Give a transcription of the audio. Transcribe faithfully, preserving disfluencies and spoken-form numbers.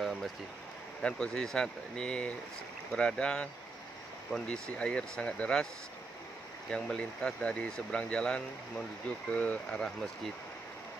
Masjid. Dan posisi saat ini berada, kondisi air sangat deras yang melintas dari seberang jalan menuju ke arah masjid.